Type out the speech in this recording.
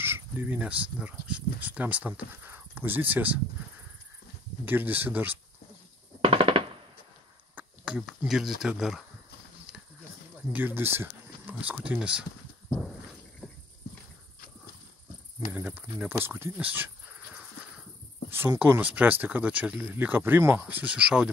9 dar sutemstant pozicijas. Girdisi dar, kaip girdite, dar girdisi paskutinis. Ne paskutinis čia. Sunku nuspręsti, kada čia lik aprimo susišaudymas.